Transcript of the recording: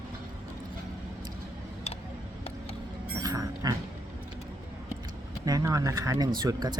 นะคะอ่ะ แน่นอนนะคะ1ชุดก็จะ